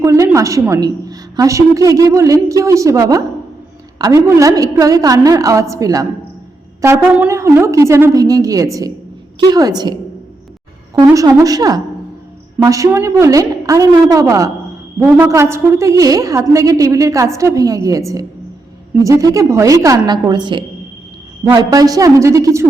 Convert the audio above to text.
করলেন মাসিমণি। হাসি মুখে এগিয়ে বললেন, কি হয়েছে বাবা? আমি বললাম, একটু আগে কান্নার আওয়াজ পেলাম, তারপর মনে হলো কি যেন ভেঙে গিয়েছে। কি হয়েছে, কোনো সমস্যা? মাসিমণি বললেন, আরে না বাবা, বৌমা কাজ করতে গিয়ে হাত লেগে টেবিলের কাজটা ভেঙে গিয়েছে, নিজে থেকে ভয়েই কান্না করেছে। ভয় পাইসে আমি যদি কিছু